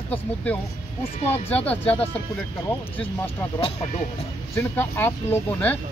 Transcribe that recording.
10 मुद्दे हों, उसको आप ज़्यादा से ज़्यादा सर्कुलेट करो। जिस मास्टर द्वारा पढ़ो हो, जिनका आप लोगों ने।